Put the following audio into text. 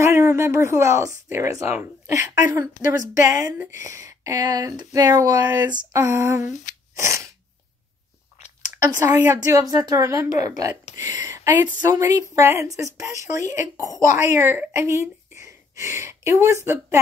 Trying to remember who else. There was, there was Ben, and there was, I'm sorry, I'm too upset to remember, but I had so many friends, especially in choir. I mean, it was the best.